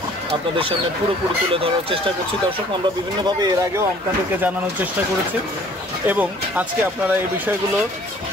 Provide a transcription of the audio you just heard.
আপনাদের সামনে পুরোপুরি তুলে ধরার চেষ্টা করছি। দর্শক, আমরা বিভিন্নভাবে এর আগেও আপনাদেরকে জানানোর চেষ্টা করেছি এবং আজকে আপনারা এই বিষয়গুলো।